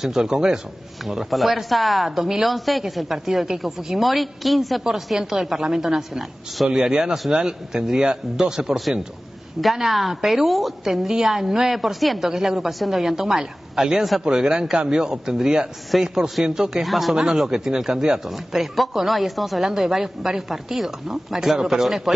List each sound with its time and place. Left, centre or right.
0.0 s speech: centre
1.0 s speech: centre
9.8 s speech: centre
15.9 s speech: centre
16.8 s speech: centre
17.1 s speech: centre